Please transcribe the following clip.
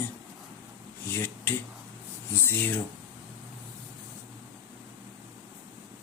8 0.